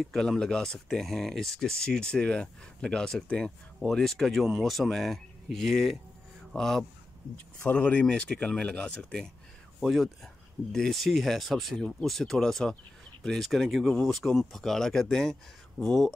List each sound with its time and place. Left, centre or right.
0.0 s speech: centre
7.6 s speech: left
9.8 s speech: centre